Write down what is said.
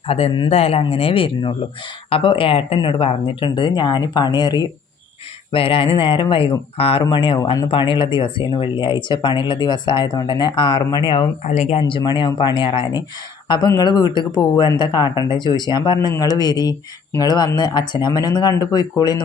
അതെന്തായാലും അങ്ങനെ വരുന്നുള്ളൂ. അപ്പോൾ ഏട്ടൻ എന്നോട് പറഞ്ഞിട്ടുണ്ട്, ഞാൻ പണിയേറി വരാൻ നേരം വൈകും, 6 മണിയാവും. അന്ന് പണിയുള്ള ദിവസമായിരുന്നു, വെള്ളിയാഴ്ച പണിയുള്ള ദിവസമായതുകൊണ്ട് തന്നെ 6 മണിയാവും അല്ലെങ്കിൽ 5 മണിയാവും പണിയേറാൻ. അപ്പോൾ നിങ്ങൾ വീട്ടിലേക്ക് പോവുക, എന്താ കാട്ടേണ്ടത് ചോദിച്ചു. ഞാൻ പറഞ്ഞു നിങ്ങൾ വരി, നിങ്ങൾ വന്ന് അച്ഛനമ്മനെ ഒന്ന് കണ്ടു പോയിക്കോളിന്ന്.